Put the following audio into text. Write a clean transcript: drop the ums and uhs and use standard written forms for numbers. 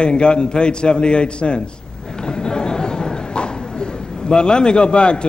And gotten paid 78 cents. But let me go back to